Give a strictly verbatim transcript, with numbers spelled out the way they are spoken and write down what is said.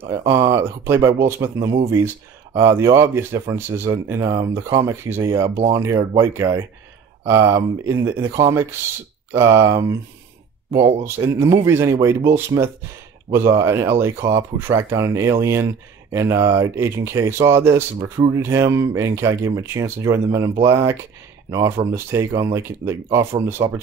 uh, who played by Will Smith in the movies, uh, the obvious difference is in, in um, the comics he's a uh, blonde-haired white guy. Um, in the in the comics, um, well, in the movies anyway, Will Smith was uh, an L A cop who tracked down an alien, and uh, Agent K saw this and recruited him and kind of gave him a chance to join the Men in Black and offer him this take on like, like offer him this opportunity.